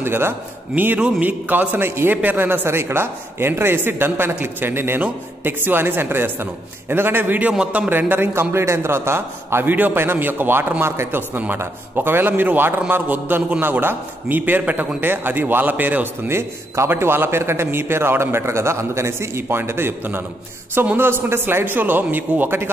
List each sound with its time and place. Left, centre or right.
0.0 s a man's voice: right
0.9 s a man's voice: right
7.5 s speech: centre
7.9 s a man's voice: right